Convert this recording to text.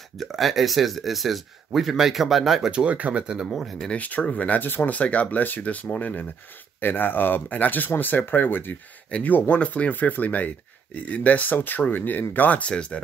It says, weeping may come by night, but joy cometh in the morning. And it's true. And I just want to say God bless you this morning. And I just want to say a prayer with you. And you are wonderfully and fearfully made. And that's so true. And God says that.